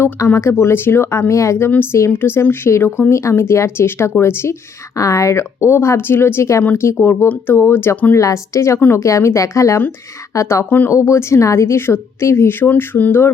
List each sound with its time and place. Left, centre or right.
0.3 s a woman's voice: left
4.9 s a woman's voice: left